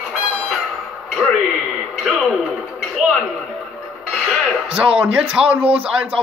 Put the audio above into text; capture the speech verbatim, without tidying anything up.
Three, two, one, So, und jetzt hauen wir uns eins auf.